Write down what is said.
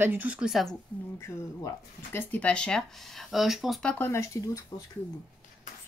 Pas du tout ce que ça vaut. Donc voilà. En tout cas, c'était pas cher. Je pense pas quand même acheter d'autres parce que bon,